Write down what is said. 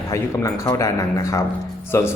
พายุกำลังเข้าดานังนะครับส่วน